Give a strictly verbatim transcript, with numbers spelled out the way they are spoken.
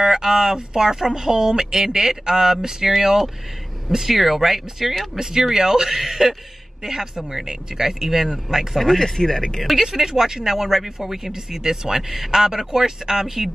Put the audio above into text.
Uh, Far From Home ended. Uh, Mysterio, Mysterio, right? Mysterio? Mysterio. They have some weird names, you guys. Even like some. I need to see that again. We just finished watching that one right before we came to see this one. Uh, but of course, um, he.